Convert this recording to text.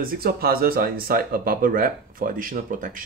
The jigsaw puzzles are inside a bubble wrap for additional protection.